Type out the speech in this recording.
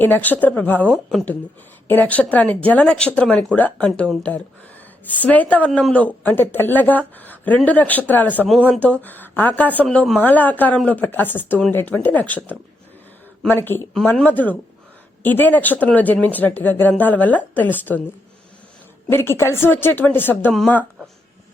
ఈ నక్షత్ర ప్రభావం ఉంటుంది. ఈ నక్షత్రాన్ని జల నక్షత్రం అని కూడా అంటూ ఉంటారు. శ్వేతవర్ణంలో అంటే తెల్లగా రెండు నక్షత్రాల సమూహంతో ఆకాశంలో మాల ఆకారంలో ప్రకాశిస్తూ ఉండేటువంటి నక్షత్రం. మనకి మన్మధుడు ఇదే నక్షత్రంలో జన్మించినట్టుగా గ్రంథాల వల్ల తెలుస్తుంది. వీరికి కలిసి వచ్చేటువంటి శబ్దం మా.